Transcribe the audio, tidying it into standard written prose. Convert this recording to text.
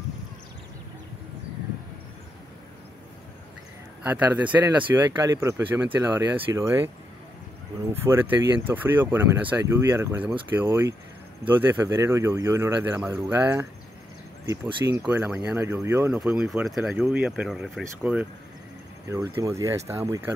Atardecer en la ciudad de Cali, pero especialmente en la barriada de Siloé, con un fuerte viento frío, con amenaza de lluvia. Recordemos que hoy, 2 de febrero, llovió en horas de la madrugada, tipo 5 de la mañana llovió, no fue muy fuerte la lluvia, pero refrescó. En los últimos días estaba muy caluroso.